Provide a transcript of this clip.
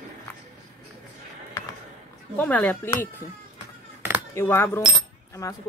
Como ela é aplique, eu abro a massa um